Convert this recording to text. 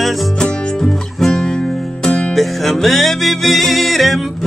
Déjame vivir en